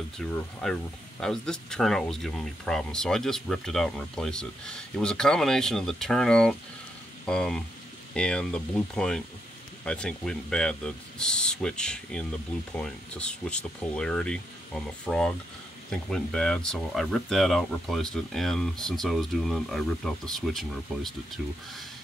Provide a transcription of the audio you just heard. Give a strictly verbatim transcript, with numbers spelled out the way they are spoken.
To I, I was this turnout was giving me problems, so I just ripped it out and replaced it. It was a combination of the turnout um, and the Blue Point, I think, went bad. The switch in the Blue Point to switch the polarity on the frog, I think, went bad, so I ripped that out, replaced it, and since I was doing it, I ripped out the switch and replaced it too.